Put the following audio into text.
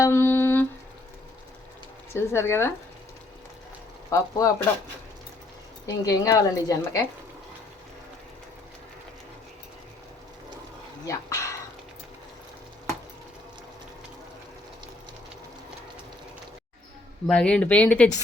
చూసారు కదా, పప్పు అప్పడం. ఇంకేం కావాలండి ఈ జన్మకే. యా, బాగా ఎండిపోయండి తెచ్చి.